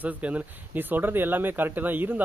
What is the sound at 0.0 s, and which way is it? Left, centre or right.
Speech, right.